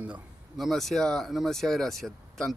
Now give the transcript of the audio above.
No me hacía gracia.